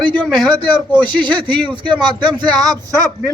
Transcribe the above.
जो मेहनतें और कोशिशें थी उसके माध्यम से आप सब।